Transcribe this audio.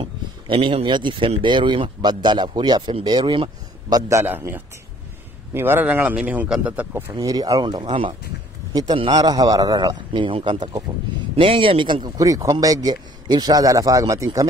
އެމީހުން މިއޮތީ ފެން ބޭރުވީމަ ބައްދާލާ، ހުރިހާ ފެން ބޭރުވީމަ ބައްދާލާ މިއޮތީ. މީ ވަރަށް ރަނގަޅަށް މި މީހުން ކަންތައްތައް ކޮށްފަ މިހިރީ. އަޅުގަނޑު ހަމަ ހިތަށް ނާރާހާ ވަރަށް ރަނގަޅަށް މި މީހުން ކަންތައް ކޮށްފަ. ނޭނގޭ މިކަން ކުރީ ކޮންބައެއްގެ އިރުޝާދާ ލަފާގެ މަތިން ކަމެއް.